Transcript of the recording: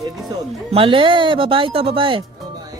Edison. Mali! Babae to, babae.